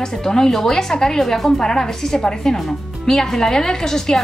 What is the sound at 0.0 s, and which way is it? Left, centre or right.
A woman's voice, centre.